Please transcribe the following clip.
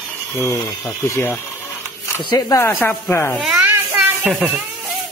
Tuh, bagus ya. Kesik ta, sabar.